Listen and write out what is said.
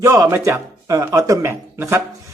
ย่อมาจาก Automac นะครับ